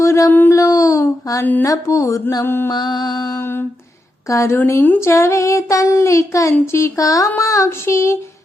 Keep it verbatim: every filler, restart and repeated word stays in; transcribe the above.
పురంలో అన్నపూర్ణమ్మ. కరుణించవే తల్లి కంచి కామాక్షి.